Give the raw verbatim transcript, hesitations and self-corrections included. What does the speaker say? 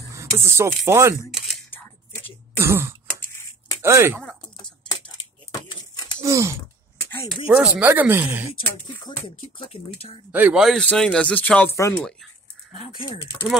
This is so fun. Retarded fidget. Hey. I want to upload this on TikTok and get views. Hey, retard. Where's Mega Man? Hey, retard, keep clicking, keep clicking, retard. Hey, why are you saying that? Is this child friendly? I don't care. Come on.